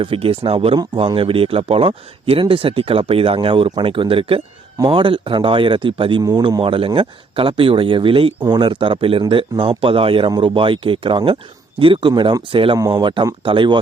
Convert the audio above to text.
நோட்டிஃபிகேஷனாக வரும். வாங்க வீடியோக்குள்ள போகலாம். இரண்டு சட்டி கலப்பை தாங்க ஒரு பனைக்கு வந்திருக்கு. மாடல் 2013 மாடலுங்க. கலப்பையுடைய விலை ஓனர் தரப்பிலிருந்து 40,000 ரூபாய் கேட்குறாங்க. இருக்கும் இடம் சேலம் மாவட்டம்.